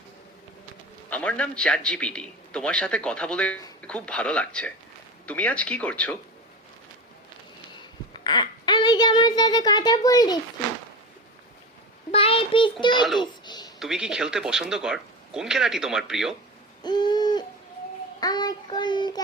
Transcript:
আমার নাম chat GPT. তোমার সাথে কথা বলে খুব ভালো লাগছে। তুমি আজ কি করছো? আমি তোমার সাথে কথা বলতেছি। বাই। খুব ভালো। তুমি কি খেলতে পছন্দ কর? কোন খেলাটি তোমার প্রিয়? আমার কোন।